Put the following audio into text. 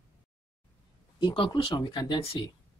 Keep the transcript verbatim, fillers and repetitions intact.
In conclusion, we can then say